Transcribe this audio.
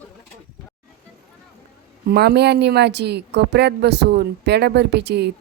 मामी आणि माझी कोपऱ्यात बसून पेढा बर्फीची.